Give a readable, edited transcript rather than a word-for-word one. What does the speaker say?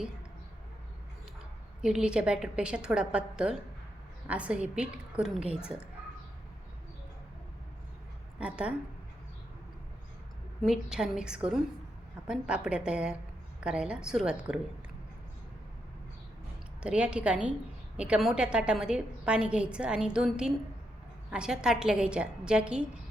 इडलीच्या बॅटरपेक्षा थोडा पातळ असं हे पीठ करून घ्यायचं. आता मीठ छान मिक्स करून आपण पापड्या तयार करायला सुरुवात करूयात. तर या ठिकाणी एका मोठ्या ताटामध्ये पाणी घ्यायचं आणि 2-3 अशा ताटल्या घ्यायच्या, ज्या की.